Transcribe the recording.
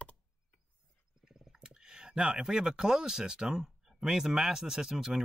Now, if we have a closed system, it means the mass of the system is going to